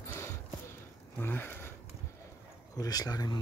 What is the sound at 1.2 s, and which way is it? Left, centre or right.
Speech, left.